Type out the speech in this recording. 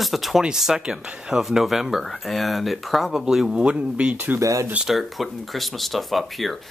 It's the 22nd of November, and it probably wouldn't be too bad to start putting Christmas stuff up here.